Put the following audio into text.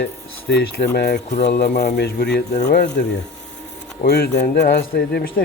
Stage'leme, kurallama mecburiyetleri vardır ya. O yüzden de hastaya demişler.